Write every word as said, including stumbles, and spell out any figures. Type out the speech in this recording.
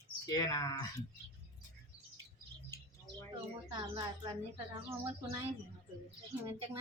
เจนา ตรงมาตามหลายปานนี้เพิ่นเอาห้องวัดผู้ในเห็นเนาะตัวนี้เห็นจัก